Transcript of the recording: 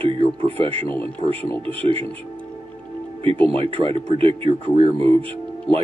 To your professional and personal decisions. People might try to predict your career moves, life.